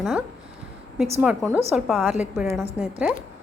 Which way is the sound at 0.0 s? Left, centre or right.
Centre.